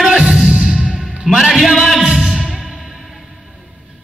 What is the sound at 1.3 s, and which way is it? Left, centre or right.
Music, centre.